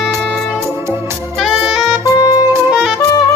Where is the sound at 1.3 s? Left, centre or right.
Centre.